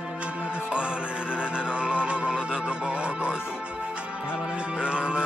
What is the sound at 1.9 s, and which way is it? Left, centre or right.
Music, right.